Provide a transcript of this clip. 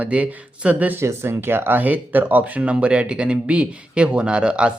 सदस्य संख्या आहे. तर ऑप्शन नंबर या ठिकाणी बी हे होणार.